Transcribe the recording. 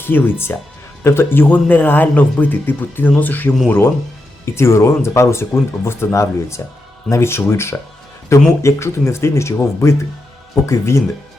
Хілиться. Тобто його нереально вбити. Типу, ти наносиш йому урон, і цей урон за пару секунд восстанавлюється. Навіть швидше. Тому, якщо ти не встигнеш його вбити, поки він.